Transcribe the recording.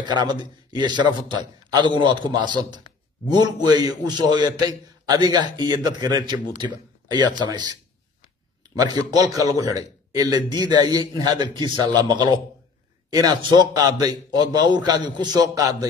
Karaamad iyo sharaf u tahay, adiguna waad ku mahadsantahay. Guul weeye uu soo hoyatay adiga iyo dadka reer Jabuutiba ayaad samaysay. Markii qolka lagu xidhay ee la diidayey in hadalkiisa la maqlo, inaad soo qaaday ood baabuurkaagii ku soo qaaday.